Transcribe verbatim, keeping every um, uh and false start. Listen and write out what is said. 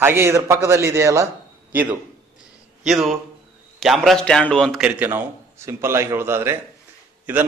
ಹಾಗೆ ಇದರ ಪಕ್ಕದಲ್ಲಿ ಇದೆಯಲ್ಲ ಇದು ಇದು ಕ್ಯಾಮ್ರಾ ಸ್ಟ್ಯಾಂಡು ಅಂತ ಕರಿತೀವಿ ನಾವು ಸಿಂಪಲ್ ಆಗಿ ಹೇಳೋದಾದರೆ. ಇದನ್ನು.